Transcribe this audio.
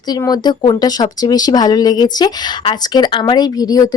মধ্যে কোনটা সবচেয়ে বেশি ভালো লেগেছে আজকের আমার এই ভিডিওতে।